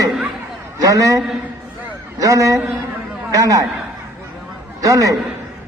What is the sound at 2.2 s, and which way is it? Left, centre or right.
A man's voice, right.